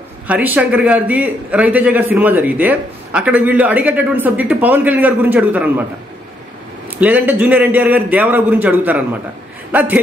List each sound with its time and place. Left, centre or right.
0.3 s a man's voice: centre
7.0 s a man's voice: centre